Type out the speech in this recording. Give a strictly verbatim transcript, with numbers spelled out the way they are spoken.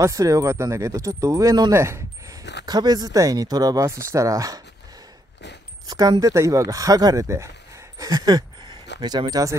ースすればよかったんだけど、ちょっと上のね、壁伝いにトラバースしたら、掴んでた岩が剥がれて、めちゃめちゃ焦